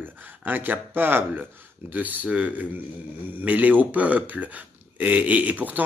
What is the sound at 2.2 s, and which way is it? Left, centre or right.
A man's voice, centre.